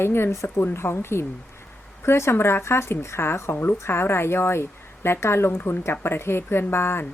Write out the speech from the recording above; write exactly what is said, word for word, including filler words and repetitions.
เงินสกุลท้องถิ่น เพื่อชำระค่าสินค้าของลูกค้ารายย่อย และการลงทุนกับประเทศเพื่อนบ้าน